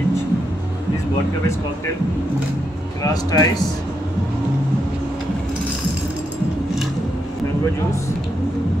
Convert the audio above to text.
This vodka based cocktail, crushed ice, mango juice.